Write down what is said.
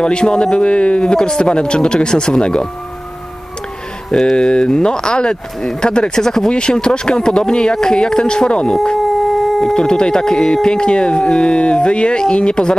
One były wykorzystywane do czegoś sensownego. No ale ta dyrekcja zachowuje się troszkę podobnie jak ten czworonóg, który tutaj tak pięknie wyje i nie pozwala.